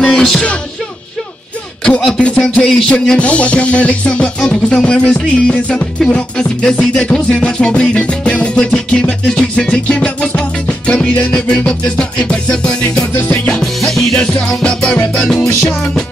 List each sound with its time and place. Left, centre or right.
0.0 s music: centre
2.0 s music: centre
13.6 s music: centre
14.5 s music: centre